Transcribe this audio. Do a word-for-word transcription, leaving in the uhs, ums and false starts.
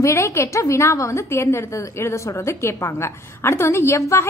விடைக்கேற்ற வினாவை வந்து தேர்ந்தெடுத்து எழுத சொல்றது கேட்பாங்க. அடுத்து வந்து எவ்வகை